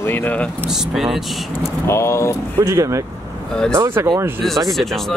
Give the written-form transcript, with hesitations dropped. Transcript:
Lena, spinach, all. What'd you get, Mick? That looks like orange juice. I could get down with